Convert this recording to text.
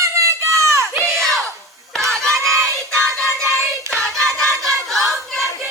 Dio!